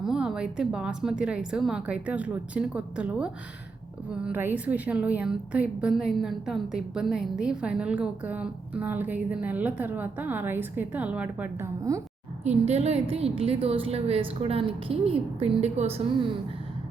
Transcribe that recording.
అవైతే బాస్మతి రైస్. మాకైతే అసలు వచ్చిన కొత్తలో రైస్ విషయంలో ఎంత ఇబ్బంది అయిందంటే అంత ఇబ్బంది అయింది. ఫైనల్గా ఒక 4-5 నెలల తర్వాత ఆ రైస్కి అయితే అలవాటు పడ్డాము. ఇండియాలో అయితే ఇడ్లీ దోశలు వేసుకోవడానికి పిండి కోసం.